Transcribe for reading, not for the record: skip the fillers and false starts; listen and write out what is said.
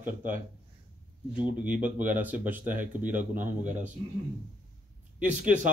करता है, झूठ गीबत वगैरह से बचता है, कबीरा गुनाहों वगैरह से। इसके साथ।